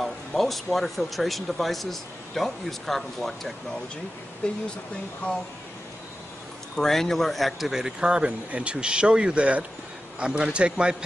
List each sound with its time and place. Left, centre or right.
0.0 s speech: centre
4.4 s speech: centre
6.8 s a man's voice: centre